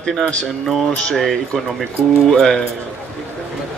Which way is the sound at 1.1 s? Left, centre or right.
Centre.